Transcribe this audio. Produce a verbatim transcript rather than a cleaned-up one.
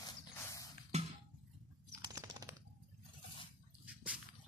(no speech)